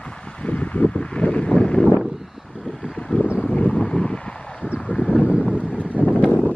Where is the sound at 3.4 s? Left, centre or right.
Left.